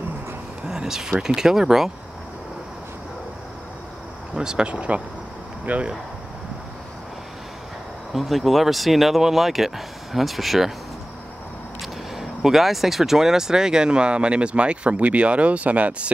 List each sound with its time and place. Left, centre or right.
0.7 s a sound: centre
1.2 s speech: centre
4.4 s speech: centre
8.1 s speech: centre
11.8 s speech: centre; by 16.1 s right